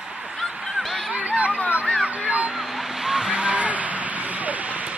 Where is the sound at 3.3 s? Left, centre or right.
Right.